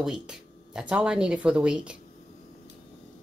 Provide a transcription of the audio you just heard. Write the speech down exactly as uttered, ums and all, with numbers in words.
Week. That's all I needed for the week.